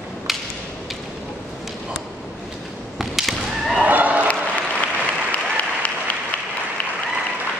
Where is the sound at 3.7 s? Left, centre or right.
Right.